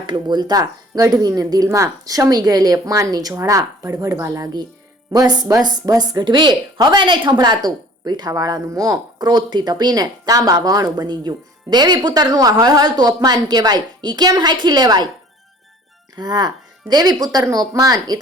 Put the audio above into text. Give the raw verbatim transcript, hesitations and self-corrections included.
આટલું બોલતા ગઢવીને દિલમાં શમી ગયેલી અપમાનની જ્વાળા ભડભડવા લાગી. બસ બસ બસ ગઢવી, હવે નહીં સંભળાતું. પીઠાવાળાનું મોં ક્રોધથી તપીને તાંબા વર્ણું બની ગયું. દેવી પુત્રનું આ હળહળતું અપમાન કહેવાય, ઈ કેમ હાંખી લેવાય? હા, દેવી પુત્રનું અપમાન એ.